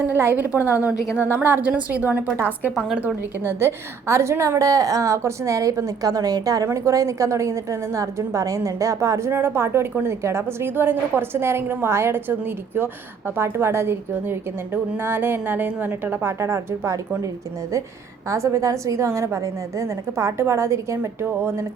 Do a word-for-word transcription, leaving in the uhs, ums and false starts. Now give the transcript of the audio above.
ലൈവിൽ ഇപ്പോൾ നടന്നുകൊണ്ടിരിക്കുന്നത് നമ്മുടെ അർജുനും ശ്രീതുവാണ് ഇപ്പോൾ ടാസ്കിൽ പങ്കെടുത്തുകൊണ്ടിരിക്കുന്നത്. അർജുൻ അവിടെ കുറച്ച് നേരം ഇപ്പോൾ നിൽക്കാൻ തുടങ്ങിയിട്ട് അരമണിക്കൂറായി നിൽക്കാൻ തുടങ്ങിയിട്ടുണ്ടെന്ന് അർജുൻ പറയുന്നുണ്ട്. അപ്പോൾ അർജുൻ അവിടെ പാട്ട് പാടിക്കൊണ്ട് നിൽക്കുകയാണ്. അപ്പോൾ ശ്രീതു പറയുന്നത് കുറച്ച് നേരമെങ്കിലും വായടച്ചൊന്ന് ഇരിക്കുമോ, പാട്ട് പാടാതിരിക്കുമോ എന്ന് ചോദിക്കുന്നുണ്ട്. ഉന്നാലെ എന്നാലേ എന്ന് പറഞ്ഞിട്ടുള്ള പാട്ടാണ് അർജുൻ പാടിക്കൊണ്ടിരിക്കുന്നത്. ആ സമയത്താണ് ശ്രീതു അങ്ങനെ പറയുന്നത്, നിനക്ക് പാട്ട് പാടാതിരിക്കാൻ പറ്റുമോ, ഓ നിനക്ക്.